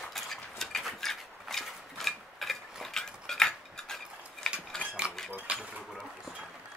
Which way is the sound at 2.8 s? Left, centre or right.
Centre.